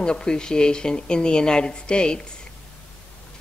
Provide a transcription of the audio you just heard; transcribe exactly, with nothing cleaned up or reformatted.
Appreciation in the United States.